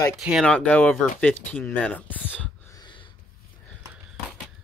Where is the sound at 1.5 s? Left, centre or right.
Centre.